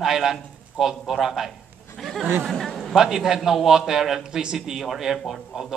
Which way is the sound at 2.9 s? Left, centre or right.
Centre.